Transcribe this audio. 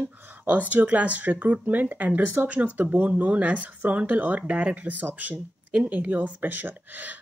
Osteoclast recruitment and resorption of the bone known as frontal or direct resorption in area of pressure.